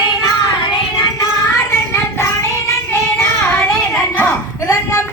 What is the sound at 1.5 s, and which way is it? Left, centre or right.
Child singing, left.